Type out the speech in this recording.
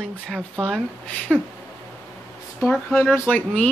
Have fun. Spark hunters like me.